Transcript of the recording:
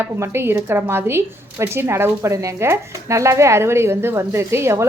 மட்டும் இருக்கிற மாதிரி வச்சு நடவு பண்ணினேங்க. நல்லாவே அறுவடை வந்து வந்திருக்கு. எவ்வளோ.